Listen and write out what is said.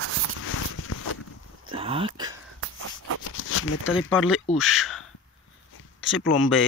Tak. Mi tady padly už tři plomby.